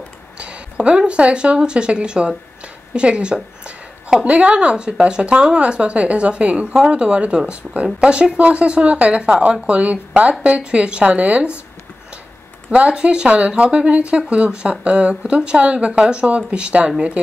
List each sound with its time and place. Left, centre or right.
0.4 s speech: centre
12.7 s speech: centre